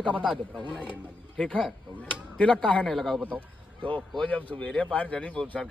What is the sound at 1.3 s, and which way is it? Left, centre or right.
Speech, left.